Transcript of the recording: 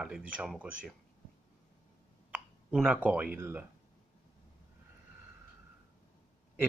Diciamo così. Una coil. E